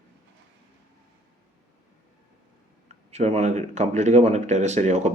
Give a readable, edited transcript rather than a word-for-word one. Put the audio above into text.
చూడండి, మనకి కంప్లీట్గా మనకి టెర్రస్ ఏరియా ఒక.